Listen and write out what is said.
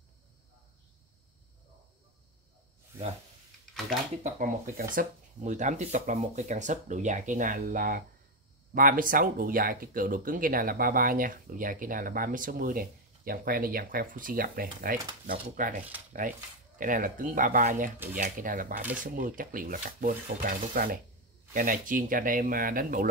Rồi 18 tiếp tục là một cái cần súp, 18 tiếp tục là một cái cần súp, độ dài cây này là 36, độ dài cái cỡ độ cứng cây này là 33 nha, độ dài cây này là 3m60 này. Dàn khoen này dàn khoen Fuji gặp này, đấy, đọc rút ra này, đấy, cái này là cứng 33 nha, độ dài cái này là 3m60, chất liệu là carbon, không cần rút ra này. Cái này chuyên cho anh em đánh bộ.